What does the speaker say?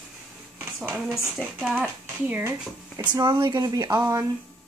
So I'm going to stick that here. It's normally going to be on.